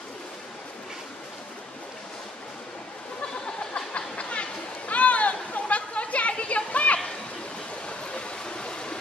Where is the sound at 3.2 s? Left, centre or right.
Left.